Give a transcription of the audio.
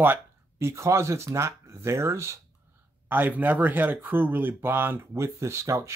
But because it's not theirs, I've never had a crew really bond with this scout.